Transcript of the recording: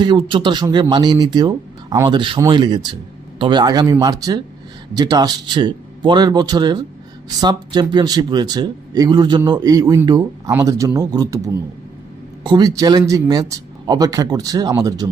থেকে উচ্চতার সঙ্গে মানিয়ে নিতেও আমাদের সময় লেগেছে। তবে আগামী মার্চে যেটা আসছে, পরের বছরের সাব চ্যাম্পিয়নশিপ রয়েছে, এগুলোর জন্য এই উইন্ডো আমাদের জন্য গুরুত্বপূর্ণ। খুবই চ্যালেঞ্জিং ম্যাচ অপেক্ষা করছে আমাদের জন্য।